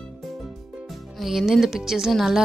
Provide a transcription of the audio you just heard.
எந்தெந்த பிக்சர்ஸ்லாம் நல்லா